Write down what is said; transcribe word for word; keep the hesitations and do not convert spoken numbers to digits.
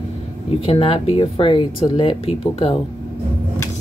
You cannot be afraid to let people go.